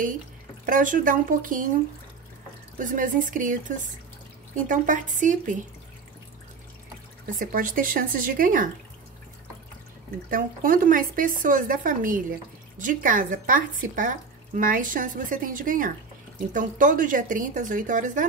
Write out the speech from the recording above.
Para ajudar um pouquinho os meus inscritos. Então, participe. Você pode ter chances de ganhar. Então, quanto mais pessoas da família, de casa, participar, mais chance você tem de ganhar. Então, todo dia 30, às 8 horas da